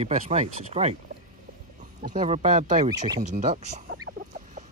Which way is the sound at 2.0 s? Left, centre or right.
Right.